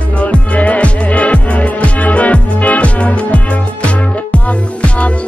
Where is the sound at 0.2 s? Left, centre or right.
Left.